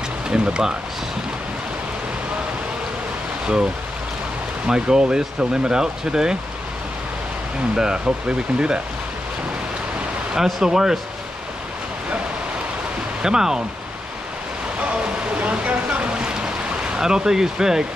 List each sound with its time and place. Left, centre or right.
0.3 s speech: centre
4.6 s speech: centre
7.7 s speech: centre
10.3 s speech: centre
13.2 s speech: centre
14.9 s boat: right; by 17.8 s centre